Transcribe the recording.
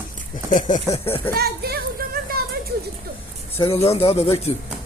Ben de o zaman daha ben çocuktum. Sen o zaman daha bebektin.